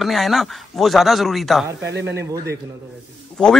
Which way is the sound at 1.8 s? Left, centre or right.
Right.